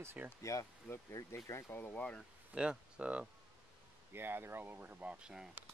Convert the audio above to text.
Here. Yeah, look, they drank all the water. Yeah, so. Yeah, they're all over her box now.